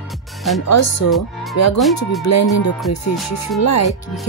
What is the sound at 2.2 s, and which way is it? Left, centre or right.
Music, left.